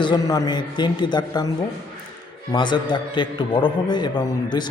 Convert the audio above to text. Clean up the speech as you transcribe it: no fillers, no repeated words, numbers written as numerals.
জন্য আমি তিনটি দাগ টানবো। মাঝের দাগটি একটু বড় হবে এবং দুই